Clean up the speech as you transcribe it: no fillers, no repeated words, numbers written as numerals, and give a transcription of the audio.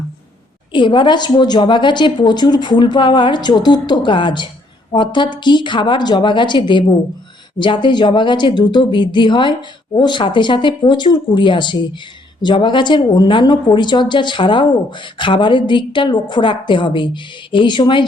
এবার আসবো জবা গাছে প্রচুর ফুল পাওয়ার চতুর্থ কাজ, অর্থাৎ কি খাবার জবা গাছে দেব যাতে জবা গাছে দ্রুত বৃদ্ধি হয় ও সাথে সাথে প্রচুর কুড়ি আসে। জবা গাছের অন্যান্য পরিচর্যা ছাড়াও খাবারের দিকটা লক্ষ্য রাখতে হবে। এই সময়।